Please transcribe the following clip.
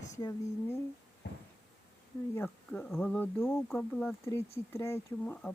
Після війни, як голодовка була в 33-му, а